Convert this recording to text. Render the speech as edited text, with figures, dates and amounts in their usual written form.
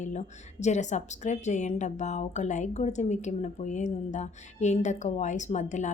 జర సబ్స్క్రైబ్ చేయండి అబ్బా. ఒక లైక్ కొడితే మీకు ఏమైనా పోయేది ఉందా? ఏందక్క వాయిస్ మధ్యలో?